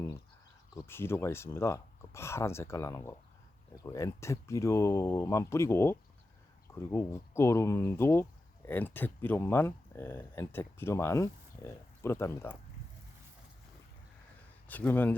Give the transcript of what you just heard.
그 비료가 있습니다. 그 파란 색깔 나는 거. 그 엔텍 비료만 뿌리고, 그리고 웃거름도 엔텍 비료만 뿌렸답니다. 지금 현재.